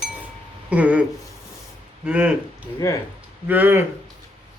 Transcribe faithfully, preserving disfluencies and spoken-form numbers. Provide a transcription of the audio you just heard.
Sige.